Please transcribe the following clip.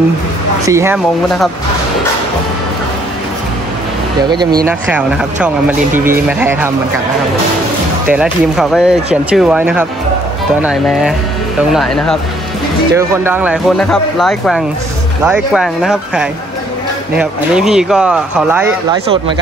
4-5 โมงนะครับ เดี๋ยวก็จะมีนักข่าวนะครับ ช่องอมรินทร์ทีวีมาถ่ายทำเหมือนกันนะครับ แต่ละทีมเขาก็เขียนชื่อไว้นะครับ ตัวไหนมาตรงไหนนะครับ เจอคนดังหลายคนนะครับไลฟ์แกว่งไลฟ์แกว่งนะครับแข่ง นี่ครับ อันนี้พี่ก็เขาไลฟ์สดเหมือนกัน